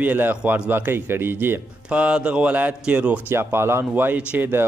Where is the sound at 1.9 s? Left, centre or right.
Centre.